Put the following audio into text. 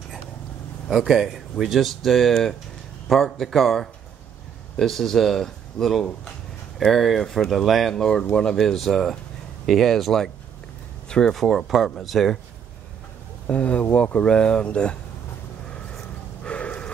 Okay, we just parked the car. This is a little area for the landlord. One of his, he has like 3 or 4 apartments here. Walk around.